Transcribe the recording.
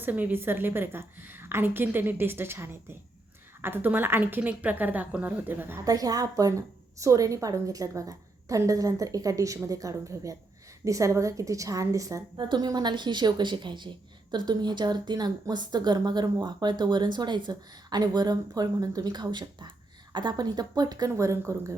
असं मी विसरले बरं का, आणखीन त्यांनी टेस्ट छान येते. आता तुम्हाला आणखीन एक प्रकार दाखवणार होते बघा. आता ह्या आपण सोऱ्याने पाडून घेतल्यात बघा. थंड झाल्यानंतर एका डिशमध्ये काढून घेऊयात. दिसायला बघा किती छान दिसतात. तर तुम्ही म्हणाल ही शेव कशी खायची, तर तुम्ही ह्याच्यावरती ना मस्त गरमागरम वाफळतं वरण सोडायचं आणि वरण फळ म्हणून तुम्ही खाऊ शकता. आता आपण इथं पटकन वरण करून घेऊया.